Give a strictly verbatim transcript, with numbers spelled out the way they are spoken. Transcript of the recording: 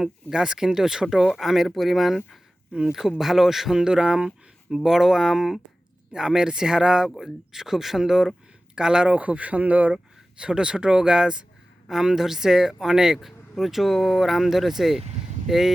গাছ কিন্তু ছোট, আমের পরিমাণ খুব ভালো, সুন্দর আম, বড় আম, আমের চেহারা খুব সুন্দর, কালারও খুব সুন্দর। ছোট ছোট গাছ, আম ধরছে অনেক, প্রচুর আম ধরেছে। এই।